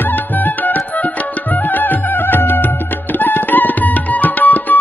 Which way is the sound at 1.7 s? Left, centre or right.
Left.